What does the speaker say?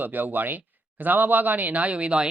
ပြောဖူးပါတယ်။ကစားသမားဘဝကနေအနားယူပြီးသွားရင်။